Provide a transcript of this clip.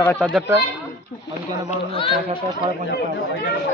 টাকা চার্জারটা আমি কেন বানানো 5,000 টাকা, 5,500 টাকা।